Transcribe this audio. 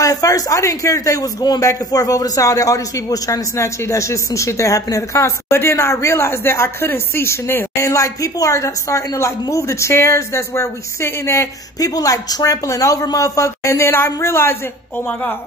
At first, I didn't care that they was going back and forth over the towel, that all these people was trying to snatch it. That's just some shit that happened at a concert. But then I realized that I couldn't see Chanel. And like people are starting to like move the chairs. That's where we sitting at. People like trampling over motherfuckers. And then I'm realizing, oh my God.